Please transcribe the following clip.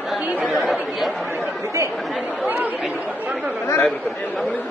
ಸಾಹೇಬ್ರು.